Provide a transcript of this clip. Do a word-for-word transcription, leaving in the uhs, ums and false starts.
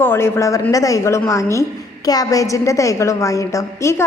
കോളിഫ്ലവറിന്റെ തൈകളും വാങ്ങി, ക്യാബേജിന്റെ തൈകളും വാങ്ങിട്ടോ. ഈ.